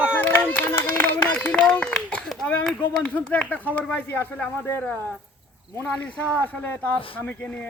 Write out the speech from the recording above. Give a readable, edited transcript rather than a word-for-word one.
অসাধারণ কানাকানির অভিনয় ছিল। তবে আমি গোপন সূত্রে একটা খবর পাইছি, আসলে আমাদের মোনালিসা আসলে তার স্বামীকে নিয়ে।